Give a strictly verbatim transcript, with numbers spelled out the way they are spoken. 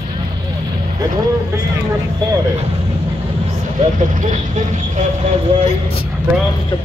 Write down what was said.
It will be reported that the distance of Hawaii from